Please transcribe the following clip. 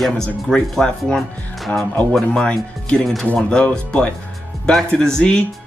is a great platform. I wouldn't mind getting into one of those. But back to the Z.